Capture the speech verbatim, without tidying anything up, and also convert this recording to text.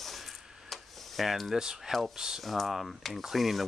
And this helps um, in cleaning the